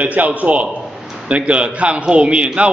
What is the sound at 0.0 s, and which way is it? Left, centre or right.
A man's voice, right.